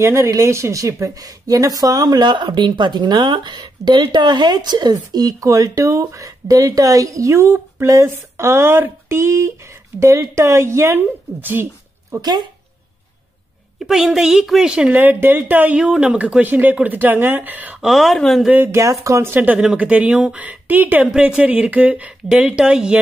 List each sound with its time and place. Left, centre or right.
0.0 s a woman's voice: right
12.2 s speech: right
13.7 s speech: centre
15.0 s speech: right
15.7 s speech: centre
17.7 s a woman's voice: centre
18.5 s speech: right
18.8 s a woman's voice: right
19.3 s speech: centre